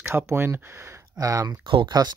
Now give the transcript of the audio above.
Cup win. Cole Custer.